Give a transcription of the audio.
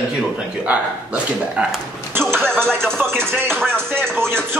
Thank you, thank you. All right, let's get back. All right. Too clever like a fucking James Brown sample. You're too.